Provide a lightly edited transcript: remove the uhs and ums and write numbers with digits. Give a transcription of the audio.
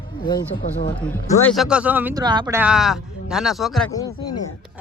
જોઈ શકો છો તમે, જોઈ શકો છો મિત્રો, આપણે આ નાના છોકરા કહીએ છીએ ને.